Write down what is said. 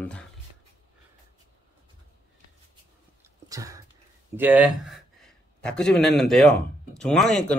자, 이제 다 끄집어냈는데요. 중앙에 거는.